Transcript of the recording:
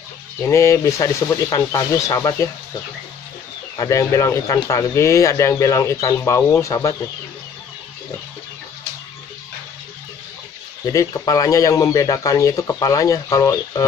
Ini bisa disebut ikan tagih sahabat ya. Tuh. Ada yang bilang ikan tagih, ada yang bilang ikan baung sahabat nih. Tuh. Jadi kepalanya yang membedakannya itu kepalanya. Kalau